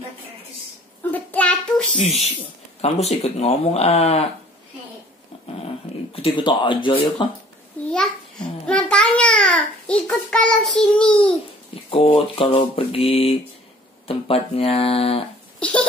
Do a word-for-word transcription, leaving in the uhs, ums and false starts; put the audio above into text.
Empat ratus. Empat ratus. Ih, kamu sih ikut ngomong, ah. Ikut-ikut aja ya kan? Iya. Hmm. Makanya ikut kalau sini. Ikut kalau pergi tempatnya.